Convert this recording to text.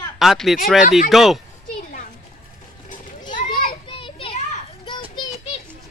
Athletes ready, go! Chill lang. Go, Pipi! Go, Pipi!